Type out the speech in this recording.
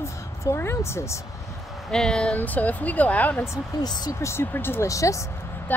4 ounces. And so if we go out and something is super, super delicious,